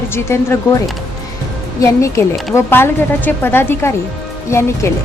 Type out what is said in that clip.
जितेंद्र गोरे यांनी केले व बालगटाचे पदाधिकारी यांनी केले.